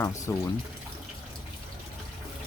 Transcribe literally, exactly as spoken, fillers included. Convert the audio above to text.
ศูนย์